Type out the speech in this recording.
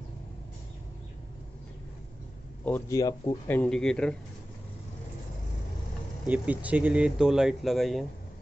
और जी आपको इंडिकेटर, ये पीछे के लिए दो लाइट लगाई है।